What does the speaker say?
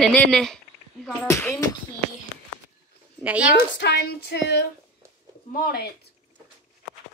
We got our M key. Now it's time to mod it.